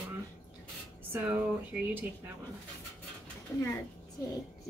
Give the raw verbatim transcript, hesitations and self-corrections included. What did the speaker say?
So here, you take that one. I'll take.